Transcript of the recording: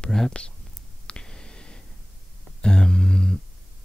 Perhaps.